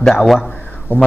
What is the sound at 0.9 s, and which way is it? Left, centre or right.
Speech, right.